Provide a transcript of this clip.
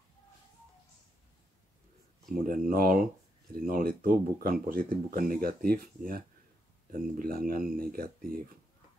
Kemudian 0, jadi 0 itu bukan positif, bukan negatif ya, dan bilangan negatif.